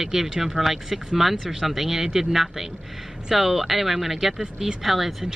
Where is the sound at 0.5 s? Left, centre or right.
Centre.